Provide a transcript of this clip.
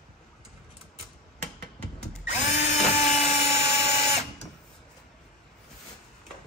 (no speech)